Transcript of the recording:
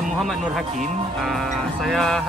Muhammad Nur Hakim. Saya